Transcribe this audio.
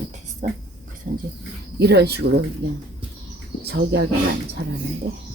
됐어. 그래서 이제 이런 식으로 그냥 저기하게 많이 자라는데.